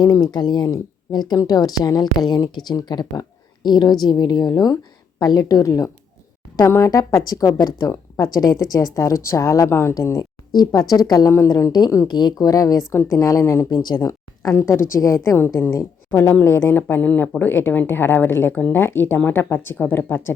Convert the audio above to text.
నేను మీ Kalyani. Welcome to our channel Kalyani kitchen Kadapa. ఈరోజు ఈ వీడియోలో పల్లెటూరులో టమాటా పచ్చి కొబ్బరితో పచ్చడి అయితే చేస్తారు. చాలా బాగుంటుంది. ఈ పచ్చడి కళ్ళ ముందర ఉంటే ఇంకే కూర వేసుకొని తినాలని అనిపించదు, అంత రుచిగా అయితే ఉంటుంది. పొలంలో ఏదైనా పని ఉన్నప్పుడు ఎటువంటి హడావిడి లేకుండా ఈ టమాటా పచ్చి కొబ్బరి పచ్చడి.